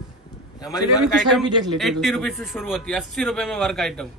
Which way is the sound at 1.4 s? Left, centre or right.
Centre.